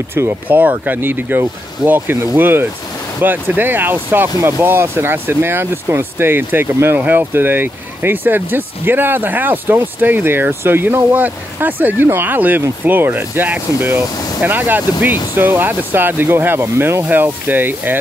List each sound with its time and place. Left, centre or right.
0.2 s speech: right
0.5 s speech: right